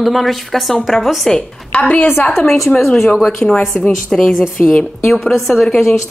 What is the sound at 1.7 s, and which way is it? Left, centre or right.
Speech, left.